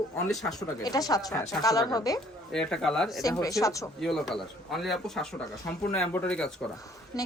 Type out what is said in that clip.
Only 700 টাকা। এটা 700। আচ্ছা, কালার হবে। এই একটা কালার, এটা হচ্ছে yellow colour, only আপু 700 টাকা, সম্পূর্ণ এমব্রয়ডারি কাজ করা।